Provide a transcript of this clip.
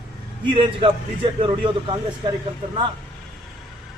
ಈ ರೇಂಜ್ಗೆ ಬಿಜೆಪಿ ಹೊಡೆಯೋದು ಕಾಂಗ್ರೆಸ್ ಕಾರ್ಯಕರ್ತರನ್ನ.